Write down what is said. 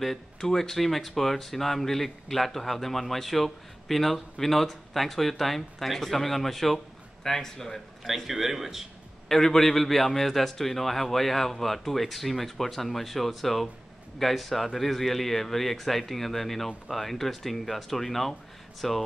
Today, two extreme experts. You know, I'm really glad to have them on my show. Pinal, Vinod, thanks for your time. Thanks for coming on my show. Thanks, Lohith. Thank you very much. Everybody will be amazed as to, you know, why I have two extreme experts on my show. So, guys, there is really a very exciting and then, you know, interesting story now. So,